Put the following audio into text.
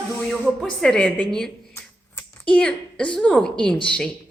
Кладу його посередині і знов інший.